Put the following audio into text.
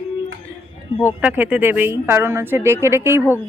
ভোগটা খেতে দেবেই, কারণ হচ্ছে ডেকে ডেকেই ভোগ।